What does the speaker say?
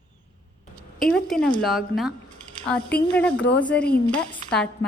ಇವತ್ತಿನ ವ್ಲಾಗ್ನ ತಿಂಗಳ ಗ್ರೋಸರಿಯಿಂದ ಸ್ಟಾರ್ಟ್.